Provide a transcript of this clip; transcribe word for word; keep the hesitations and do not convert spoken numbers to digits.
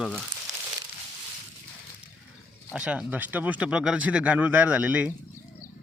बघा, अशा धष्टपुष्ट प्रकारची ते गांडूळ तयार झालेले आहे.